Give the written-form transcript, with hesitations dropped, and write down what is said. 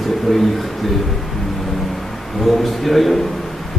Переїхати в Голобуцький район.